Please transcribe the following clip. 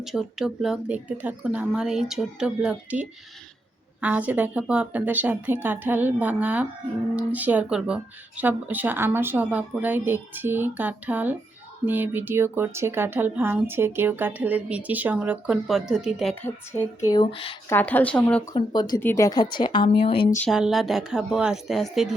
ছোট্ট ব্লগ দেখতে থাকুন আমার এই ছোট্ট ব্লগটি। আজ দেখাবো আপনাদের সাথে কাঁঠাল ভাঙা শেয়ার করব। আমার সব আপুরাই দেখছি কাঁঠাল নিয়ে ভিডিও করছে, কাঁঠাল ভাঙছে, কেউ কাঁঠালের বিচি সংরক্ষণ পদ্ধতি দেখাচ্ছে, কেউ কাঁঠাল সংরক্ষণ পদ্ধতি দেখাচ্ছে। আমিও ইনশাল্লাহ দেখাবো আস্তে আস্তে।